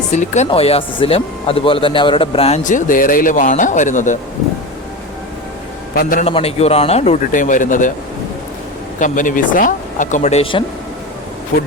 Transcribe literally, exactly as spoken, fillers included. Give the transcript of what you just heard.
Silicon ഒയാസിസിലും അതുപോലെ തന്നെ അവരുടെ ബ്രാഞ്ച് ദേരയിലുമാണ് വരുന്നത്. പന്ത്രണ്ട് മണിക്കൂറാണ് ഡ്യൂട്ടി ടൈം വരുന്നത്. Company visa, accommodation, food.